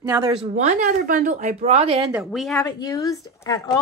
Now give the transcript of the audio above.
Now there's one other bundle I brought in that we haven't used at all.